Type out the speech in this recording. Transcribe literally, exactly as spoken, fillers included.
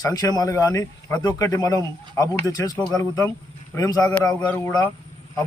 సంక్షేమాలు కానీ ప్రతి ఒక్కటి మనం అభివృద్ధి చేసుకోగలుగుతాం. ప్రేమ్ సాగర్ రావు గారు కూడా.